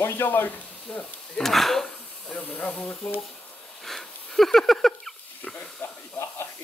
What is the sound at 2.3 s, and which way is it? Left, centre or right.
Speech, left.